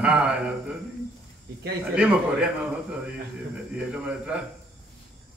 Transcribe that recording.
Ah, nosotros sí. ¿Y qué hicieron? Salimos corriendo nosotros y el hombre detrás.